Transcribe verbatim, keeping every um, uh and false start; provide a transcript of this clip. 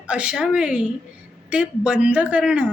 अशा वेळी ते बंद करणं.